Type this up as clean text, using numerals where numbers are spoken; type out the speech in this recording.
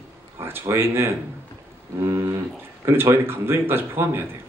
아, 저희는 근데 저희는 감독님까지 포함해야 돼요.